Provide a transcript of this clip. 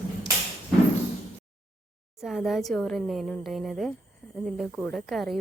സാധാ ചോറ് തന്നെയാണ് ഉണ്ടായിരുന്നത്. അതിന്റെ കൂടെ കറി.